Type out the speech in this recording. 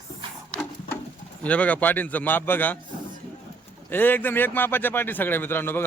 हे बघा, पाठींचं माप बघा, एकदम एक मापाच्या पाठी सगळ्या मित्रांनो बघा.